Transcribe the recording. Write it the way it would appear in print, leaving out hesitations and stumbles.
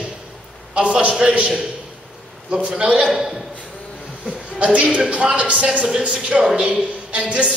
Of frustration. Look familiar? A deep and chronic sense of insecurity and